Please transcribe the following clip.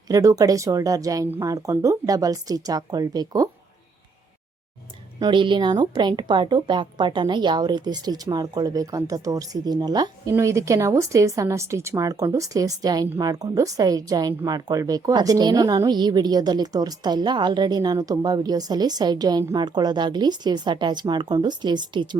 ಎರಡೂ ಕಡೆ shoulder joint ಮಾಡಿಕೊಂಡು ಡಬಲ್ ಸ್ಟಿಚ್ ಹಾಕ್ಕೊಳ್ಬೇಕು. ನೋಡಿ, ಇಲ್ಲಿ ನಾನು front part, back ಪಾರ್ಟನ್ನು ಯಾವ ರೀತಿ ಸ್ಟಿಚ್ ಮಾಡ್ಕೊಳ್ಬೇಕು ಅಂತ ತೋರಿಸಿದ್ದೀನಲ್ಲ. ಇನ್ನು ಇದಕ್ಕೆ ನಾವು ಸ್ಲೀವ್ಸ್ ಅನ್ನ ಸ್ಟಿಚ್ ಮಾಡಿಕೊಂಡು, ಸ್ಲೀವ್ಸ್ ಜಾಯಿಂಟ್ ಮಾಡಿಕೊಂಡು, ಸೈಡ್ ಜಾಯಿಂಟ್ ಮಾಡ್ಕೊಳ್ಬೇಕು. ಅದನ್ನೇನು ನಾನು ಈ ವಿಡಿಯೋದಲ್ಲಿ ತೋರಿಸ್ತಾ ಇಲ್ಲ. ಆಲ್ರೆಡಿ ನಾನು ತುಂಬಾ ವಿಡಿಯೋಸಲ್ಲಿ ಸೈಡ್ ಜಾಯಿಂಟ್ ಮಾಡ್ಕೊಳ್ಳೋದಾಗ್ಲಿ, ಸ್ಲೀವ್ಸ್ ಅಟ್ಯಾಚ್ ಮಾಡಿಕೊಂಡು ಸ್ಲೀವ್ಸ್ ಸ್ಟಿಚ್.